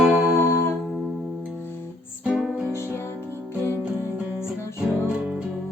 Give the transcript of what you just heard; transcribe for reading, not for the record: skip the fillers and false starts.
Spójrz, jaki piękny jest nasz ogród.